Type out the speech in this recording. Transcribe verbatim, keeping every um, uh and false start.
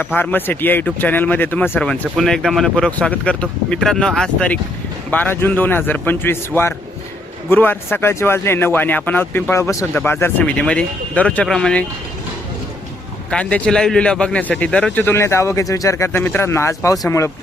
फार्मसेट या यूट्यूब चॅनलमध्ये तुम्हा सर्वांचं पुन्हा एकदा मनपूर्वक स्वागत करतो. मित्रांनो, आज तारीख बारा जून दोन हजार पंचवीस, वार गुरुवार, सकाळचे वाजले नऊ आणि आपण आहोत पिंपळगाव बसवंत बाजार समितीमध्ये. दररोजच्या प्रमाणे कांद्याचे लाईव्ह लिलाव बघण्यासाठी. दररोजच्या तुलनेत आवकेचा विचार करता मित्रांनो, आज पावसामुळे.